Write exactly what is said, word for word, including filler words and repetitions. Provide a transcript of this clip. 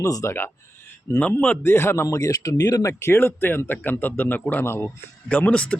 ಗಮನಿಸಿದಾಗ ನಮ್ಮ ದೇಹ ನಮಗೆ ಎಷ್ಟು ನೀರನ್ನು ಕೇಳುತ್ತೆ ಅಂತಕ್ಕಂಥದ್ದನ್ನು ಕೂಡ ನಾವು ಗಮನಿಸ್ತ.